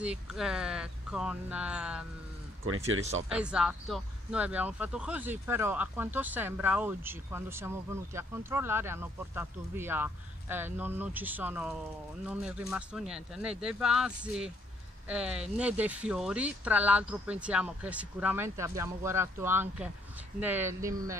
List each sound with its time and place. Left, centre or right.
0.0 s speech: centre
3.3 s speech: centre